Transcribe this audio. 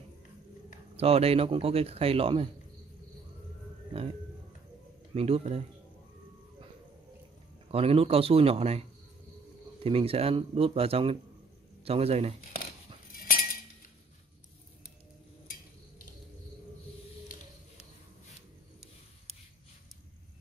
Do ở đây nó cũng có cái khay lõm này. Đấy. Mình đút vào đây. Còn cái nút cao su nhỏ này thì mình sẽ đút vào trong cái dây này.